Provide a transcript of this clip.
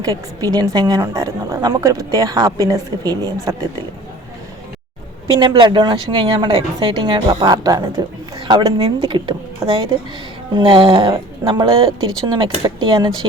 Experience എങ്ങനെ ഉണ്ടായിരുന്നുള്ളത് നമുക്കൊരു പ്രത്യേക ഹാപ്പിനെസ് ഫീൽ ചെയ്യും സത്യത്തിൽ. പിന്നെ ബ്ലഡ് ഡൊണേഷൻ കഴിഞ്ഞാൽ നമ്മുടെ എക്സൈറ്റിംഗ് ആയിട്ടുള്ള പാർട്ടാണിത്. അവിടെ നിന്ന് കിട്ടും. അതായത് നമ്മൾ തിരിച്ചൊന്നും എക്സ്പെക്റ്റ് ചെയ്യാന്ന്.